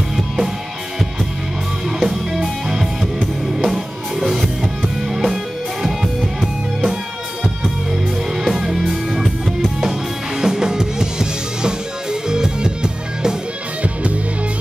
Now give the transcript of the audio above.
(no speech)